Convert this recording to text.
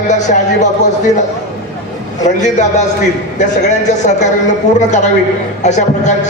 आमदार शहाजी बापू असतील, रणजित दादा असतील, त्या सगळ्यांच्या सहकार्याने पूर्ण करावी अशा प्रकारची.